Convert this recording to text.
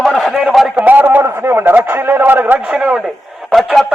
మనసు లేని వారికి మారు మనసు ఇవ్వండి, రక్షణ లేని వారికి రక్షణ ఇవ్వండి, పశ్చాత్తాప.